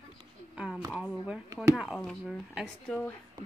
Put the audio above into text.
All over. Well, not all over. I still